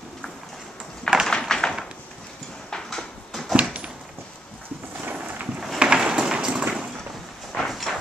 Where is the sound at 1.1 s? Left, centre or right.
Centre.